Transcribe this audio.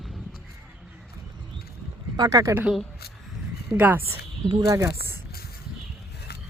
পাকা কাঁঠাল গাছ, বুড়া গাছ।